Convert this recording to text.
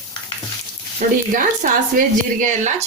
ನೋಡಿ, ಈಗ ಸಾಸಿವೆ ಜೀರಿಗೆ ಎಲ್ಲ.